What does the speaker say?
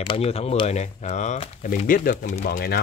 Bao nhiêu tháng 10 này, đó, để mình biết được là mình bỏ ngày nào.